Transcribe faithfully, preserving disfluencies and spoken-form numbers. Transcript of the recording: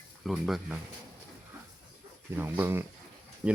ลุ้นเบิ่งนะ พี่น้องเบิ่ง